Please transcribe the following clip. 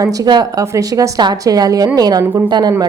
మంచిగా ఫ్రెష్గా స్టార్ట్ చేయాలి అని నేను అనుకుంటానన్నమాట.